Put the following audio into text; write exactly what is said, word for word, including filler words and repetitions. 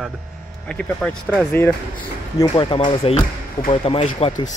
Aqui para a parte traseira e um porta-malas aí, comporta mais de quatrocentos.